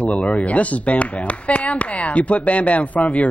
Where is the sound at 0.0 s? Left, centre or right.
Left.